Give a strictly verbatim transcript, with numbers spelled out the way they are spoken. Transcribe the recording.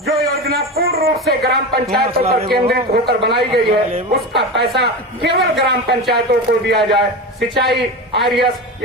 जो योजना पूर्ण रूप से ग्राम पंचायतों पर केंद्रित होकर बनाई गई है, उसका पैसा केवल ग्राम पंचायतों को दिया जाए। सिंचाई, आर एस।